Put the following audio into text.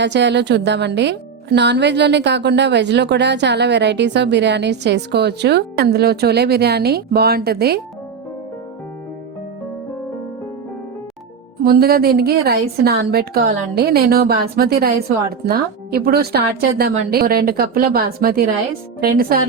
చేయాలో చూద్దామండి. Non veg లోనే కాకుండా వెజ్ లో కూడా చాలా వెరైటీస్ ఆఫ్ బిర్యానీస్ చేసుకోవచ్చు. అందులో చోలే బిర్యానీ బాగుంటది. ముందుగా దీనికి రైస్ నానబెట్టుకోవాలండి. నేను బాస్మతి రైస్ వాడుతున్నా. ఇప్పుడు స్టార్ట్ చేద్దామండి. 2 కప్పుల బాస్మతి రైస్ 2 సార్లు.